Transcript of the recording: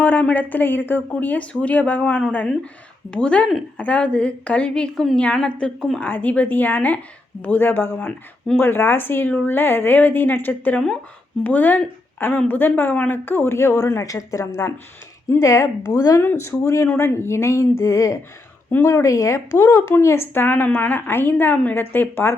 11ஆம் இடத்துல இருக்கக்கூடிய சூரிய பகவானுடன் புதன், அதாவது கல்விக்கும் ஞானத்துக்கும் அதிபதியான புத பகவான், உங்கள் ராசியில் உள்ள ரேவதி நட்சத்திரமும் புதன் பகவானுக்கு உரிய ஒரு நட்சத்திரம்தான். இந்த புதனும் சூரியனுடன் இணைந்து உங்களுடைய பூர்வ புண்ணிய ஸ்தானமான 5ஆம் இடத்தை.